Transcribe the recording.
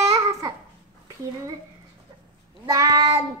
비를 난.